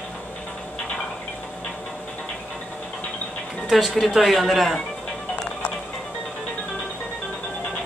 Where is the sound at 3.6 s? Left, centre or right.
Centre.